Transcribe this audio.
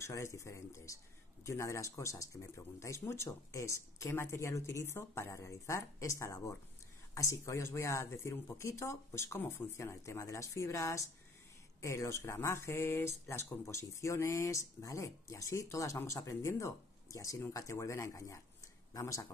Grosores diferentes. Y una de las cosas que me preguntáis mucho es qué material utilizo para realizar esta labor. Así que hoy os voy a decir un poquito pues cómo funciona el tema de las fibras, los gramajes, las composiciones, ¿vale? Y así todas vamos aprendiendo y así nunca te vuelven a engañar. Vamos a